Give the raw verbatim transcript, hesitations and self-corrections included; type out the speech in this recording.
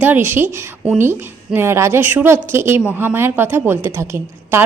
ঋষি উনি রাজা সুরথকে এই মহামায়ার কথা বলতে থাকেন। তার।